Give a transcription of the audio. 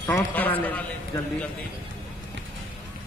Toss करा ले जल्दी।